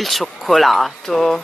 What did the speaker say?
Il cioccolato.